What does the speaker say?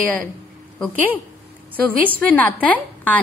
Okay, so Viswanathan.